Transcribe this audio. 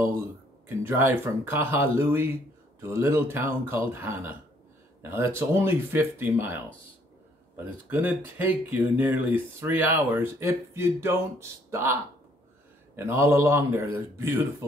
Can drive from Kahului to a little town called Hana. Now that's only 50 miles, but it's going to take you nearly 3 hours if you don't stop. And all along there, there's beautiful